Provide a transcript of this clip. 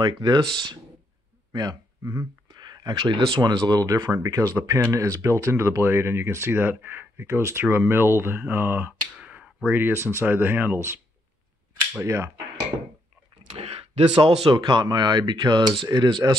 Like this. Yeah. Actually, this one is a little different because the pin is built into the blade, and you can see that it goes through a milled radius inside the handles. But yeah. This also caught my eye because it is